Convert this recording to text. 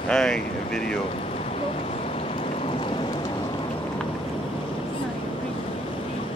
Hi, video.